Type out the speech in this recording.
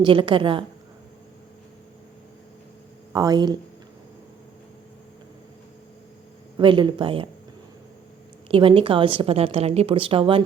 జీలకర్ర, ఆయిల్, వెల్లుల్లిపాయ, ఇవన్నీ కావాల్సిన పదార్థాలండి. ఇప్పుడు స్టవ్ ఆన్.